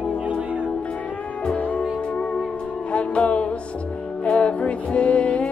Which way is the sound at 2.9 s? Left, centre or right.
Left.